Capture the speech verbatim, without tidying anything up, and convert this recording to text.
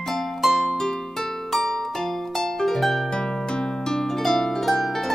(no speech)